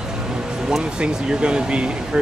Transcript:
One of the things that you're going to be encouraged.